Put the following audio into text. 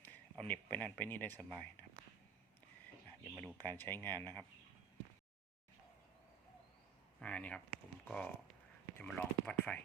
เอาเหน็บไปนั่นไปนี่ได้สบายนะครับ เดี๋ยวมาดูการใช้งานนะครับ นี่ครับผมก็ จะมาลองวัดไฟ